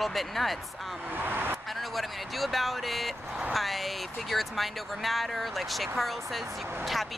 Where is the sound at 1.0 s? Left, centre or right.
Right.